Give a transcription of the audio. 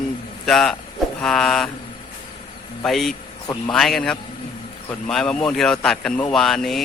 จะพา ไปขนไม้กันครับ ขนไม้มะม่วงที่เราตัดกันเมื่อวานนี้